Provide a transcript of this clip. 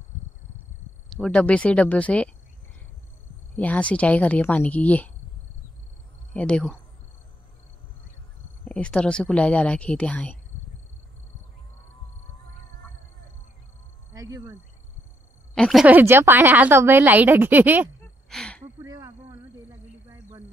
वो डब्बे से यहाँ सिंचाई कर रही है पानी की। ये देखो इस तरह से कुलाया जा रहा है खेत यहाँ है। जब पानी आया तब लाइट आ गई।